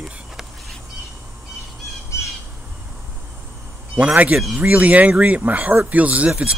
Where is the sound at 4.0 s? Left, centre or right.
Right.